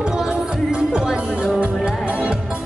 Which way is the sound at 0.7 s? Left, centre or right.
Centre.